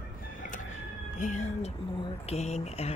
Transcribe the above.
And more gang